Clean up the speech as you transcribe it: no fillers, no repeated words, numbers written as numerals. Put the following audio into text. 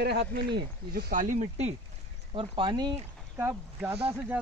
मेरे हाथ में नहीं है। ये जो काली मिट्टी और पानी का ज़्यादा से ज़्यादा।